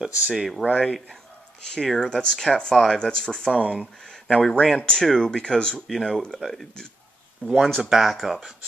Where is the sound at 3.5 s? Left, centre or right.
Right.